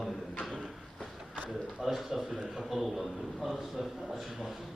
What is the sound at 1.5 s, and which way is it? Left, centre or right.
A man's voice, centre.